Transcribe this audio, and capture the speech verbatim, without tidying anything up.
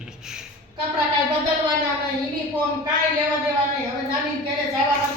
કપડાં કાંઈ બદલવાના નહીં, યુનિફોર્મ કાંઈ લેવા દેવા નહીં. હવે નાની ઘરે જવા.